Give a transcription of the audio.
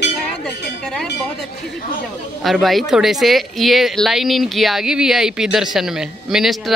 दर्शन कराए, बहुत अच्छी सी पूजा हुई। और भाई थोड़े से ये लाइन इनकी आ गई वीआईपी दर्शन में, मिनिस्टर।